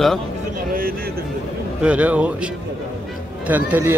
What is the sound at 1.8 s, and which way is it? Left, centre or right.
A man's voice, centre.